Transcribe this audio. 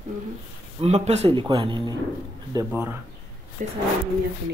Mapesa ilikuwa ya nini, Deborah? Pesa mimi ya.